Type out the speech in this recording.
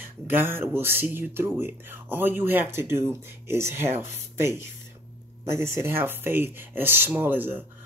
God will see you through it. All you have to do is have faith. Like I said, have faith as small as a